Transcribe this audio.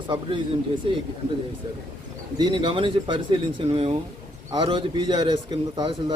Sub division చేసి enter చేశారు. దీన్ని గమనించి పరిశీలించిన మేము ఆ రోజు పీజీఆర్ఎస్ కింద తహసీల్దార్.